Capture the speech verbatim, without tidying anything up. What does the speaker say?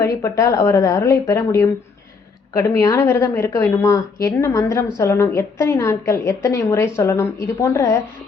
வழிபட்டால் அவரது அருளை பெற முடியும்? கடுமையான விரதம் இருக்க வேண்டுமா? என்ன மந்திரம் சொல்லணும்? எத்தனை நாட்கள், எத்தனை முறை சொல்லணும்? இது போன்ற.